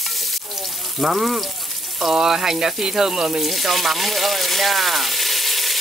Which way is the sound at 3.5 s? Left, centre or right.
Centre.